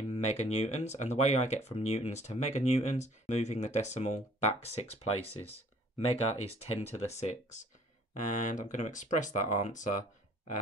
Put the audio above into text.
Meganewtons, and the way I get from newtons to meganewtons, moving the decimal back 6 places. Mega is 10 to the 6. And I'm going to express that answer.